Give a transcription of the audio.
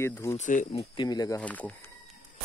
ये धूल से मुक्ति मिलेगा हमको।